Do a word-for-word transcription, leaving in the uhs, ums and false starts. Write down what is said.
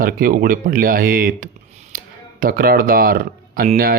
सारखे उघडे पडले आहेत. तक्रारदार अन्याय.